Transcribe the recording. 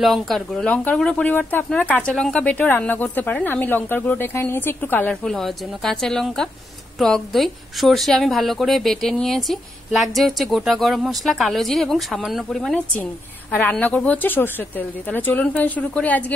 লঙ্কার গুঁড়ো। লঙ্কার গুঁড়োর পরিবর্তে আপনারা কাঁচা লঙ্কা বেটেও রান্না করতে পারেন। আমি লঙ্কার গুঁড়োটা এখানে নিয়েছি একটু কালারফুল হওয়ার জন্য। কাঁচা লঙ্কা, টক দই, সর্ষে আমি ভালো করে বেটে নিয়েছি। লাগছে হচ্ছে গোটা গরম মশলা, কালো জিরে এবং সামান্য পরিমাণে চিনি। আর রান্না করবো হচ্ছে সর্ষের তেল দিয়ে। তাহলে চলুন ফ্রেন্ড শুরু করি আজকে।